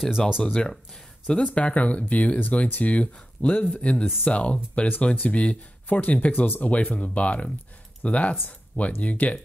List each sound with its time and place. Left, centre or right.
0.4 s speech: centre
4.8 s speech: left
8.5 s a sound: left
9.0 s speech: left